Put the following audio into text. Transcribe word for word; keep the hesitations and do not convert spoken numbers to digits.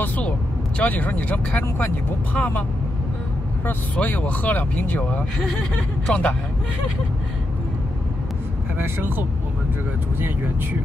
速，交警说你这开这么快你不怕吗？嗯。他说所以我喝了两瓶酒啊，壮胆。拍拍身后，我们这个逐渐远去。